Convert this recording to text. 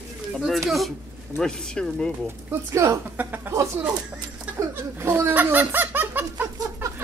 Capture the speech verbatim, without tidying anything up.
Emergency, emergency removal. Let's go. Hospital. Call an ambulance.